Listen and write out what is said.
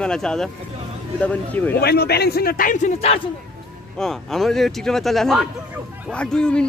छ आज। उता पनि के भइरहेको? मोबाइलमा ब्यालेन्स छैन, टाइम छैन, चार्ज छैन। हाम्रो त्यो टिकटकमा चलिरहेको छ नि, what do you mean?